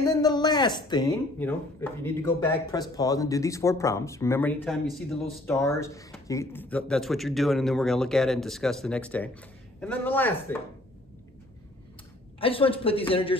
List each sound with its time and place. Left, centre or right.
0.2 s speech: centre
12.4 s speech: centre